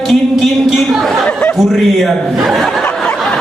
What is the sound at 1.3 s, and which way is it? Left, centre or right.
Speech, centre.